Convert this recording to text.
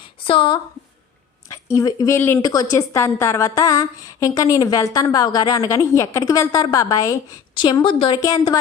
So వీళ్ళ ఇంటికి వచ్చేస్తాను తర్వాత ఇంకా నేను వెళ్తాను బావగారు అనగానే, ఎక్కడికి వెళ్తారు బాబాయ్? చెంబు దొరికేంత